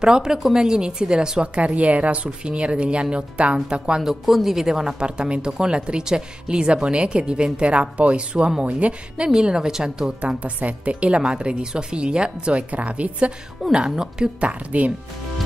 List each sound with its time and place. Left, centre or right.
0.0 s speech: centre
1.4 s a woman's voice: right
4.0 s a woman's voice: centre; by 9.3 s right
9.3 s speech: centre
10.2 s a woman's voice: right
11.2 s speech: centre
12.7 s a woman's voice: right
13.8 s speech: centre
14.7 s a woman's voice: right